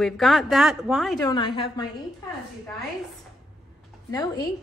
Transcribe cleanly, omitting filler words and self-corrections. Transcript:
We've got that. Why don't I have my ink pads, you guys? No ink.